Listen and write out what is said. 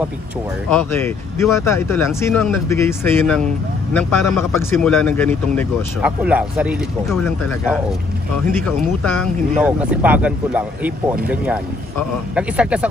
Picture. Okay. Diwata, ito lang. Sino ang nagbigay sa'yo ng para makapagsimula ng ganitong negosyo? Ako lang, sarili ko. Ikaw lang talaga? Oo. Oh, hindi ka umutang, hindi No, ano? Kasipagan ko lang. Ipon, ganyan. Oo. Nag-start kasi.